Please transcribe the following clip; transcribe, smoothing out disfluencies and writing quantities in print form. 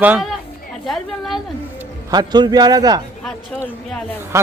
1000 રૂપિયા લાવ્યો ને. 700 રૂપિયા આલ્યા હતા. 700 રૂપિયા આલ્યા.